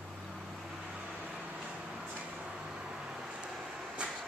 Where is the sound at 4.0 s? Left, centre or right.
Right.